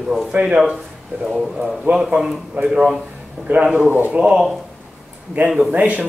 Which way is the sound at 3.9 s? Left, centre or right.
Right.